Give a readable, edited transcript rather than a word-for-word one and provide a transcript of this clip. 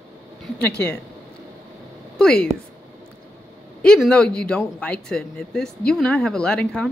I can't. Please. Even though you don't like to admit this, you and I have a lot in common.